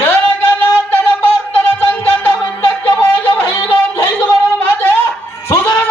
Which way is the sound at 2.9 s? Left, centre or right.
Left.